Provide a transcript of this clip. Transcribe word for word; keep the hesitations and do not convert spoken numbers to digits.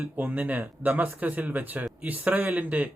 ഒന്നിന് ദമസ്കസിൽ വെച്ച് ഇസ്രയേലിന്റെ.